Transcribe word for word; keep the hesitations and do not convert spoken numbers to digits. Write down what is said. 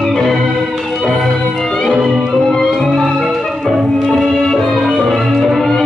(no speech)